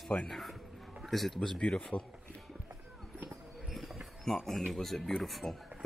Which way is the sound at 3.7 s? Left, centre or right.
Centre.